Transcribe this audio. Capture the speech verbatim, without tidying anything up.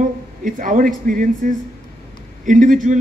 It's our experiences, individual.